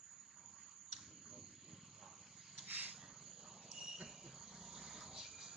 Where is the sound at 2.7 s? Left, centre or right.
Right.